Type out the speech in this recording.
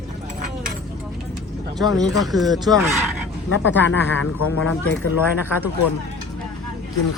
ช่วงนี้ก็คือช่วง รับประทานอาหารของหมอลำใจเกินร้อยนะคะ ทุกคน กิน